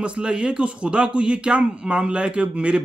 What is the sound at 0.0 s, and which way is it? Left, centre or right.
Speech, right.